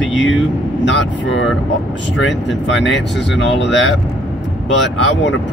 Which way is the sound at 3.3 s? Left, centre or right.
Left.